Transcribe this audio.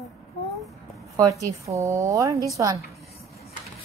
44. This one.